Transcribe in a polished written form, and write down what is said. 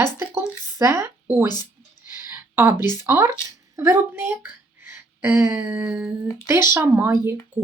Хрестиком це ось Абріс Арт, виробник, Тиша має.